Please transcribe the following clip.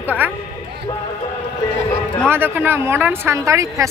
ᱠᱟᱜᱼᱟ᱾ ᱱᱚᱣᱟ ᱫᱚ ᱠᱟᱱᱟ ᱢᱚᱰᱟᱨᱱ ᱥᱟᱱᱛᱟᱲᱤ᱾